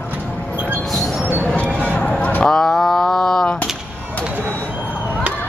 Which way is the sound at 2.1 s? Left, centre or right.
Left.